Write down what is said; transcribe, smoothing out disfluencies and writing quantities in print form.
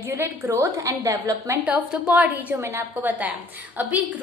Regulate growth and development of the body, जो मैंने आपको बताया। अभी।